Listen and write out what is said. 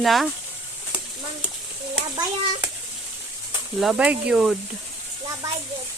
Na? Mang ilabay ha. Labay gyud. Labay gyud.